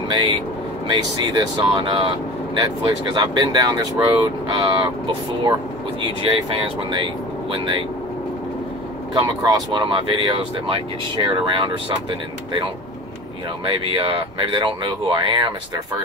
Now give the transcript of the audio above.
May see this on Netflix, because I've been down this road before with UGA fans when they come across one of my videos that might get shared around or something, and they don't, you know, maybe they don't know who I am. It's their first